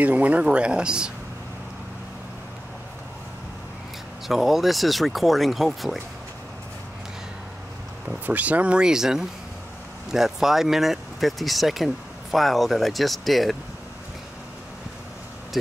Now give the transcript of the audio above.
The winter grass. So all this is recording, hopefully. But for some reason, that 5-minute, 50-second file that I just did